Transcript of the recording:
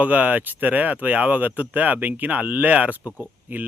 ಯಾವಾಗ ಹಚ್ತಾರೆ ಅಥವಾ ಯಾವಾಗ ಹತ್ತುತ್ತೆ ಆ ಬೆಂಕಿನ ಅಲ್ಲೇ ಆರಿಸ್ಬೇಕು. ಇಲ್ಲ.